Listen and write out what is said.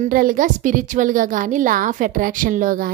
జనరల్గా స్పిరిచువల్గా కానీ లా ఆఫ్ అట్రాక్షన్లో కానీ.